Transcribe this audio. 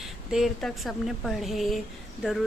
देर तक सबने पढ़े, दरूद।